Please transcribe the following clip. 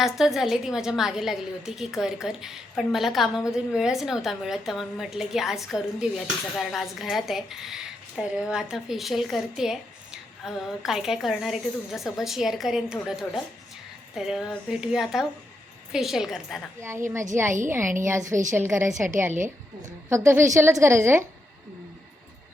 जास्तच झाले, ती माझ्या मागे लागली होती की कर कर, पण मला कामामधून वेळच नव्हता मिळत. तर मग म्हटलं की आज करून देऊया तिचं, कारण आज घरात आहे. तर आता फेशियल करते आहे. काय काय करणार आहे ते तुमच्यासोबत शेअर करेन थोडं थोडं. तर भेटूया आता फेशियल करताना. ही आहे माझी आई आणि आज फेशियल करायसाठी आली आहे. फक्त फेशियलच करायचं आहे.